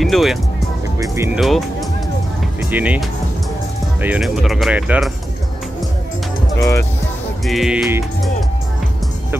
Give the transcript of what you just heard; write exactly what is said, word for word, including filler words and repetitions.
Equipindo ya, Equipindo di sini ada unit motor grader. Terus di